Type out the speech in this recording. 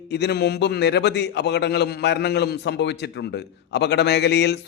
ഇതിനു മുമ്പും നിരവധി അപകടങ്ങളും മരണങ്ങളും സംഭവിച്ചിട്ടുണ്ട്. അപകട മേഖലയിൽ.